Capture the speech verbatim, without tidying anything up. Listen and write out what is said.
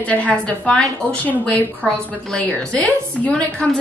That has defined ocean wave curls with layers. This unit comes